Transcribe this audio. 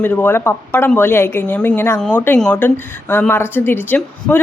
ഇതുപോലെ പപ്പടം പോലെ ആയി കഴിയുമ്പോൾ ഇങ്ങനെ അങ്ങോട്ടും ഇങ്ങോട്ടും മറിച്ചും തിരിച്ചും ഒരു